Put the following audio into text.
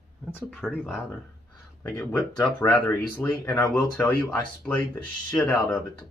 It's a pretty lather. Like, it whipped up rather easily, and I will tell you, I splayed the shit out of it to